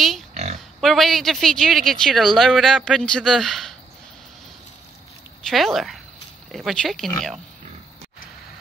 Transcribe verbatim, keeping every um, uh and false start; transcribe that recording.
We're waiting to feed you to get you to load up into the trailer. We're tricking you.